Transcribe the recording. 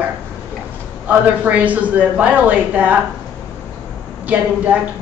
Other phrases that violate that, getting decked,